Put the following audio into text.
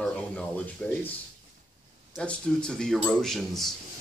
Our own knowledge base. That's due to the erosions.